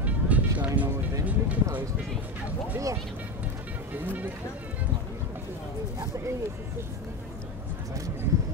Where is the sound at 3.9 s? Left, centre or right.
Right.